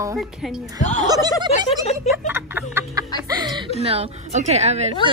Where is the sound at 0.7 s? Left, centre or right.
Left.